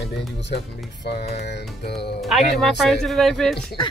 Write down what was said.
And then you was helping me find the I get my furniture today, bitch.